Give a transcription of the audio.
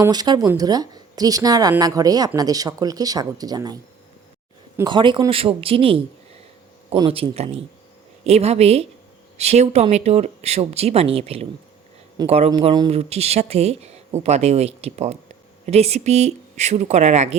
নমস্কার বন্ধুরা, তৃষ্ণা রান্নাঘরে আপনাদের সকলকে স্বাগত জানাই। ঘরে কোনো সবজি নেই, কোনো চিন্তা নেই, এভাবে সেও টমেটোর সবজি বানিয়ে ফেলুন। গরম গরম রুটির সাথে উপাদেয় একটি পদ। রেসিপি শুরু করার আগে।